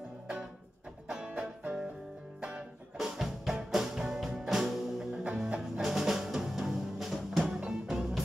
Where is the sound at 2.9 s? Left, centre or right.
Centre.